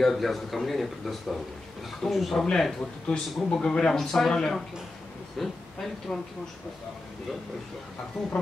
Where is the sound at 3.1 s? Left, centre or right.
Centre.